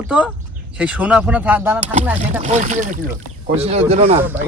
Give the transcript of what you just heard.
তো সেই সোনা ফোনা দানা থাক না, সেটা কলসিতে দিছিল। কলসিটা দিল না।